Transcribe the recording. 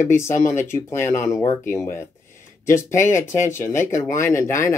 Could be someone that you plan on working with. Just pay attention. They could wine and dine.